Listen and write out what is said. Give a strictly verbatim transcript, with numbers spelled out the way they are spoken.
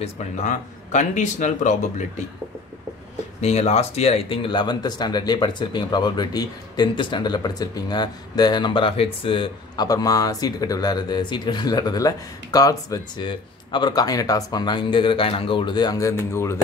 Base பண்ணினா conditional probability. நீங்கள் last year I think eleventh ஸ்டாண்டர்ட்லேயே படிச்சிருப்பீங்க ப்ராபபிலிட்டி, டென்த்து ஸ்டாண்டர்டில் படிச்சிருப்பீங்க. இந்த number of heads, அப்புறமா சீட்டு கட்டு விளையாடுறது, சீட்டு கட்டு விளையாடுறதுல கார்ட்ஸ் வச்சு அப்புறம் காயினை டாஸ் பண்ணுறாங்க, இங்கே இருக்கிற காயின் அங்கே விழுது, அங்கேருந்து இங்கே விழுது.